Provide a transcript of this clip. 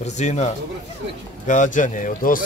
Brzina gađanja je od 8.